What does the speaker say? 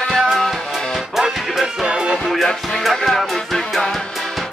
Bo dziś wesoło buja krzyka, gra muzyka.